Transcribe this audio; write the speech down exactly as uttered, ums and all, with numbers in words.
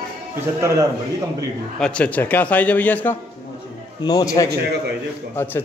पिछहत्तर हज़ार में पड़ेगी कंप्लीट। अच्छा अच्छा, क्या साइज है भैया इसका? नौ छः की। छः का साइज है इसका। अच्छा।